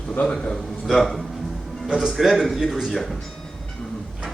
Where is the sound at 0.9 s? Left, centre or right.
Centre.